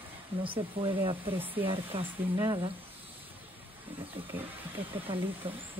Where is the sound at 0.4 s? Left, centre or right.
Centre.